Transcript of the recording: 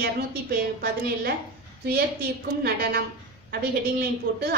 217 துயர் தீர்க்கும் நடனம் அப்படி ஹெட்டிங் லைன் போட்டு.